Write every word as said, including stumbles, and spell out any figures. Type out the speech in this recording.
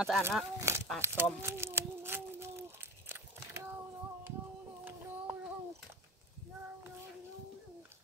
สะอาดเนาะปลาส้ม No, no, no, no, no, no, no, no, no, no.